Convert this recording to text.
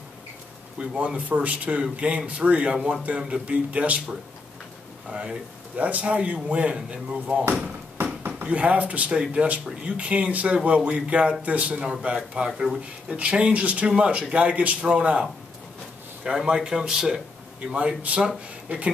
We won the first two. Game three, I want them to be desperate. All right? That's how you win and move on. You have to stay desperate. You can't say, well, we've got this in our back pocket. It changes too much. A guy gets thrown out. A guy might come sick. It can.